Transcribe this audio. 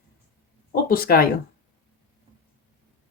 Опускаю.